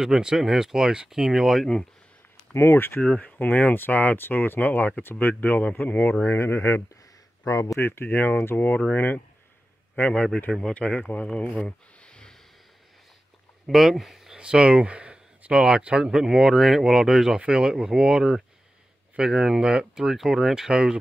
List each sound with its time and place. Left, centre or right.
0.0 s speech: centre
2.5 s speech: left
3.0 s speech: left
6.2 s speech: left
7.4 s speech: left
7.8 s speech: left
10.1 s speech: centre
11.6 s a sound: centre
13.7 s speech: centre
14.4 s speech: centre